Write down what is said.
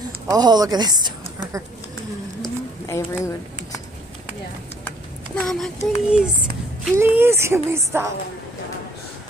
Oh, look at this star. Avery would. Yeah. Mama, please, please can we stop?